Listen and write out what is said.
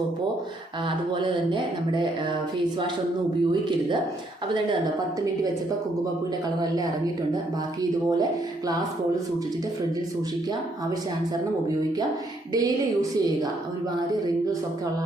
സോപ്പോ അതുപോലെ തന്നെ നമ്മുടെ ഫേസ് വാഷ് ഒന്നും ഉപയോഗിക്കരുത്. അപ്പോൾ തന്നെ കണ്ടോ, 10 മിനിറ്റ് വെച്ചപ്പോൾ കുങ്കുമപ്പൂവിന്റെ കളറെല്ലാം ഇറങ്ങിയിട്ടുണ്ട്. ബാക്കി ഇതുപോലെ ഗ്ലാസ് ബോളിൽ സൂക്ഷിച്ചിട്ട് ഫ്രിഡ്ജിൽ സൂക്ഷിക്കുക. ആവശ്യാനുസരണം ഉപയോഗിക്കുക. ഡെയിലി യൂസ് ചെയ്യുക. ഒരുമാതിരി റിങ്കിൾസ് ഒക്കെ ഉള്ള